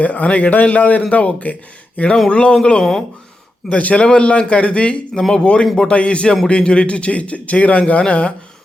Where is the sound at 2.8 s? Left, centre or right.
Centre.